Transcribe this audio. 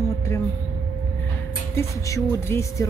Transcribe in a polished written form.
Смотрим. 1200.